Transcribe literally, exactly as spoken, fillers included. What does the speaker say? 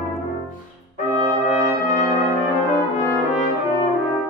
(no speech)